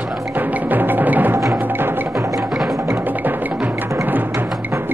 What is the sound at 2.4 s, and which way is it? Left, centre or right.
Wood block, centre.